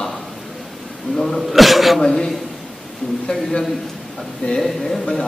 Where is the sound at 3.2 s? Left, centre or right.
Centre.